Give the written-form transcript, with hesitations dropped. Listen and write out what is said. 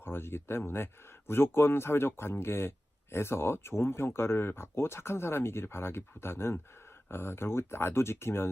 벌어지기 때문에 무조건 사회적 관계에서 좋은 평가를 받고 착한 사람이기를 바라기보다는 결국 나도 지키면서.